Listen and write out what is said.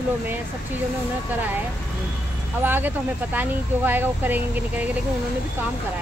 में सब चीज़ों में उन्होंने करा है। अब आगे तो हमें पता नहीं जो आएगा वो करेंगे कि नहीं करेंगे, लेकिन उन्होंने भी काम करा है।